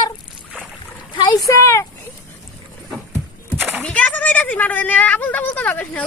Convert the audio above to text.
খাইছে। ভিডিও চালাইতাছি মারো এনে আবুল তাবুল কথা কইছ না।